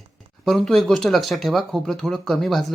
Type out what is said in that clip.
परंतु एक गोष्ट लक्षात ठेवा, खोबरं थोडं कमी भाजलं.